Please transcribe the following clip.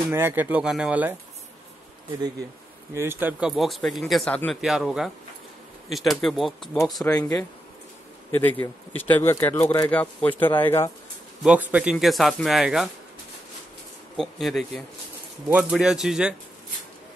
नया कैटलॉग आने वाला है। ये देखिए, ये इस टाइप का बॉक्स पैकिंग के साथ में तैयार होगा। इस टाइप के बॉक्स रहेंगे। ये देखिए, इस टाइप का कैटलॉग रहेगा, पोस्टर आएगा, बॉक्स पैकिंग के साथ में आएगा। ये देखिए, बहुत बढ़िया चीज़ है।